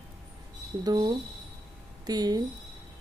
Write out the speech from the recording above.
2, 3।